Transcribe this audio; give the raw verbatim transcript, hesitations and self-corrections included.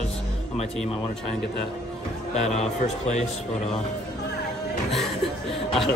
On my team, I want to try and get that that uh, first place, but uh, I don't.